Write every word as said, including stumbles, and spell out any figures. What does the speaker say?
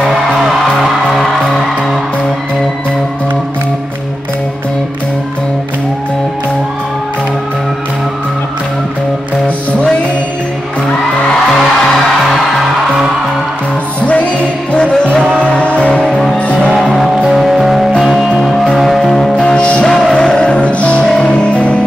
Sleep, sleep with the lights on, covered with shame.